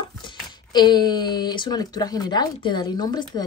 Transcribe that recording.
Es una lectura general, te daré nombres, te daré